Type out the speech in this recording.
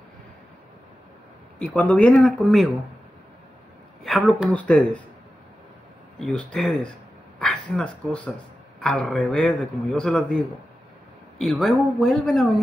Y cuando vienen conmigo y hablo con ustedes y ustedes hacen las cosas al revés de como yo se las digo, y luego vuelven a venir.